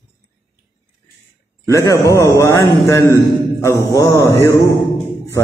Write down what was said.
แล้วก็บอกว่า وأنت الظاهر.